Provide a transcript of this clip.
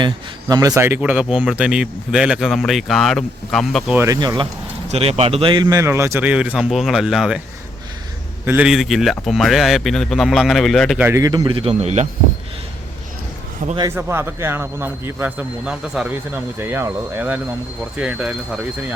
നമ്മൾ സൈഡിൽ കൂടെ ഒക്കെ പോകുമ്പോഴത്തേന് ഈ ഇതേലൊക്കെ നമ്മുടെ ഈ കാടും കമ്പൊക്കെ ഒരഞ്ഞുള്ള ചെറിയ പടുതയിന്മേലുള്ള ചെറിയൊരു സംഭവങ്ങളല്ലാതെ വലിയ രീതിക്കില്ല. അപ്പം മഴയായ പിന്നെ ഇപ്പം നമ്മളങ്ങനെ വലുതായിട്ട് കഴുകിയിട്ടും പിടിച്ചിട്ടൊന്നുമില്ല. അപ്പോൾ ഗൈസ്, അപ്പോൾ അതൊക്കെയാണ് അപ്പോൾ നമുക്ക് ഈ പ്രാവശ്യത്തെ മൂന്നാമത്തെ സർവീസിന് നമുക്ക് ചെയ്യാനുള്ളത്. ഏതായാലും നമുക്ക് കുറച്ച് കഴിഞ്ഞിട്ടായാലും സർവീസിന്.